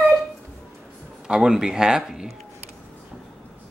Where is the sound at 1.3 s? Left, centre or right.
Centre.